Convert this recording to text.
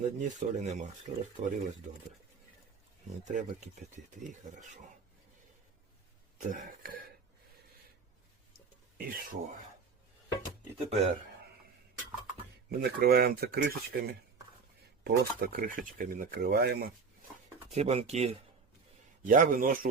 На дні солі нема, все розтворилось добре. Не треба кип'ятити, і хорошо. Так. І що? І тепер ми накриваємо це кришечками. Просто кришечками накриваємо. Ці банки я виношу.